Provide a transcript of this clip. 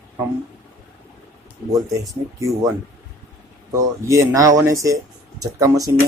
हम बोलते हैं इसमें Q1। तो ये ना होने से झटका मशीन में।